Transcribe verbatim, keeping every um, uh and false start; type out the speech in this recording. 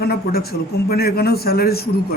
Product sell. Company এখানেও salary শুরু করে।